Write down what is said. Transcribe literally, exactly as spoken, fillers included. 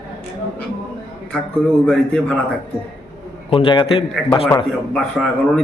থাকতো ওই বাড়িতে ভাড়া থাকতো। কোন জায়গাতে? বাঁশপাড়া। একটা বাড়িতে, বাঁশপাড়া কলোনি।